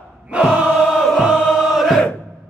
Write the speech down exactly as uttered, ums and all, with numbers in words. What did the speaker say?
回れ。